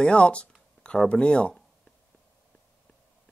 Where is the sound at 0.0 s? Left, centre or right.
Left.